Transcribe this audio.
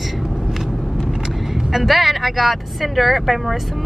And then I got Cinder by Marissa.